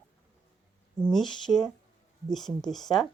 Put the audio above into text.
Вміщує 80.